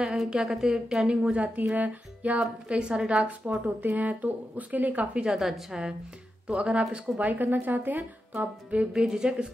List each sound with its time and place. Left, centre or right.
0.0 s a woman's voice: centre
3.6 s speech: right
5.4 s a woman's voice: centre
6.4 s speech: centre
7.2 s speech: right
8.9 s a woman's voice: centre